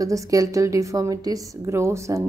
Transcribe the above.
So the skeletal deformities, gross and